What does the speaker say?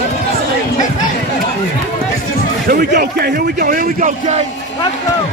Here we go, K. Here we go. Here we go, K. Let's go.